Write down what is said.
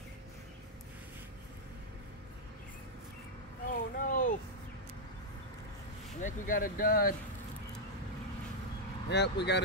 Oh no! I think we got a dud. Yep, we got